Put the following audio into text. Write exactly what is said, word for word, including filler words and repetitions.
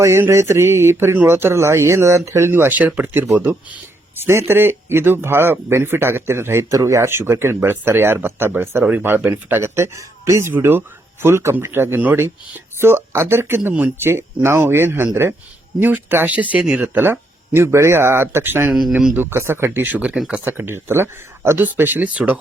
ಏನ್ ರೈತರಿ ಈ ಪರಿ ನೋಡತ್ತಾರಲ್ಲ, ಏನದ ಅಂತ ಹೇಳಿ ನೀವು ಆಶ್ಚರ್ಯ ಪಡ್ತಿರ್ಬೋದು. ಸ್ನೇಹಿತರೆ, ಇದು ಬಹಳ ಬೆನಿಫಿಟ್ ಆಗುತ್ತೆ. ರೈತರು ಯಾರು ಶುಗರ್ ಕೇನ್ ಬೆಳೆಸ್ತಾರೆ, ಯಾರು ಭತ್ತ ಬೆಳೆಸ್ತಾರೆ, ಅವ್ರಿಗೆ ಬಹಳ ಬೆನಿಫಿಟ್ ಆಗುತ್ತೆ. Please video full complete ಆಗಿ ನೋಡಿ. ಸೊ ಅದಕ್ಕಿಂತ ಮುಂಚೆ ನಾವು ಏನ್ ಅಂದ್ರೆ, ನೀವು ಟ್ರಾಶಸ್ ಏನಿರುತ್ತಲ್ಲ, ನೀವು ಬೆಳೆ ಆದ ತಕ್ಷಣ ನಿಮ್ದು ಕಸ ಕಡ್ಡಿ, ಶುಗರ್ ಕೇನ್ ಕಸ ಕಡ್ಡಿ ಇರುತ್ತಲ್ಲ, ಅದು ಸ್ಪೆಷಲಿ ಸುಡಕ್.